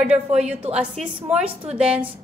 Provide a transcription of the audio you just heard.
Order for you to assist more students.